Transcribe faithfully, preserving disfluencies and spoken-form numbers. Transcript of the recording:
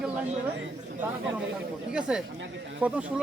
ঠিক আছে, প্রথম ষোলো।